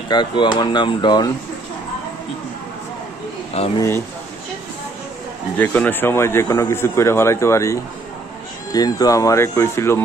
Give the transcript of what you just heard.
কাকু, আমার নাম ডন। আমি যে কোনো সময় যে কোনো কিছু করে ফেলাইতে পারি, কিন্তু আমারে কইছিল।